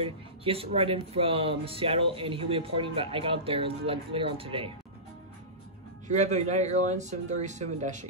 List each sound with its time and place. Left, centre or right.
0.0 s speech: right
6.0 s speech: right